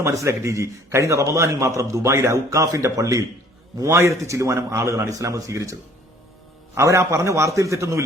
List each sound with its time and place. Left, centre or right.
0.0 s a man's voice: right
6.7 s a man's voice: right